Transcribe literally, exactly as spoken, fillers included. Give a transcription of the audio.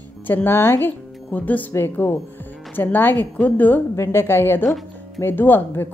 ಚೆನ್ನಾಗಿ ಕುದಿಸ್ಬೇಕು. ಚೆನ್ನಾಗಿ ಕುದ್ದು ಬೆಂಡೆಕಾಯಿ ಅದು ಮೆದು ಆಗಬೇಕು.